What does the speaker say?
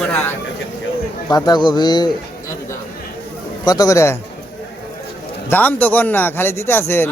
পাতাকপি কত করে? দাম তো কর না, খালি দিতে আছেন।